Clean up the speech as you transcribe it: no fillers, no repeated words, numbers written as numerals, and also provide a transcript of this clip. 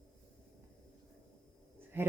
I